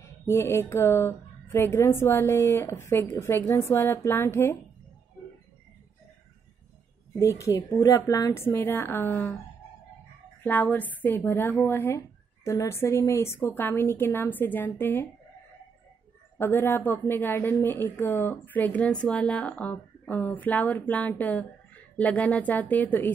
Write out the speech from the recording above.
ये एक फ्रेग्रेंस वाला प्लांट है। देखिए पूरा प्लांट्स मेरा फ्लावर्स से भरा हुआ है। तो नर्सरी में इसको कामिनी के नाम से जानते हैं। अगर आप अपने गार्डन में एक फ्रेग्रेंस वाला फ्लावर प्लांट लगाना चाहते हैं तो।